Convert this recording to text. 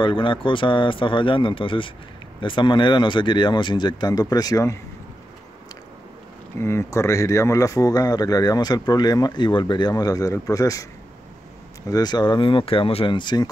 Alguna cosa está fallando, entonces de esta manera no seguiríamos inyectando presión, corregiríamos la fuga, arreglaríamos el problema y volveríamos a hacer el proceso. Entonces ahora mismo quedamos en 5.